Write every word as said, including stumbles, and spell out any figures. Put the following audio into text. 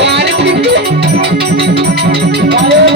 (no speech)